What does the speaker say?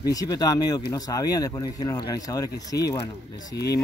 Al principio estaba medio que no sabían, después nos dijeron los organizadores que sí, bueno, decidimos.